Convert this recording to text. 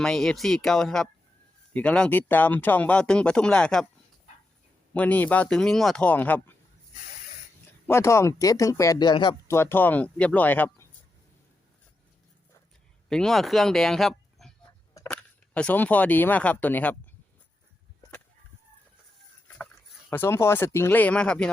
ใหม่ FC เก่าครับ ที่กำลังติดตามช่องบ่าวตึงปทุมราชครับ เมื่อนี้บ่าวตึงมีงัวทองครับ งัวทอง7 ถึง 8 เดือนครับตรวจทองเรียบร้อยครับ เป็นงัวเครื่องแดงครับ ผสมพอดีมากครับตัวนี้ครับ ผสมพอสติงเล่มากครับพี่น้อง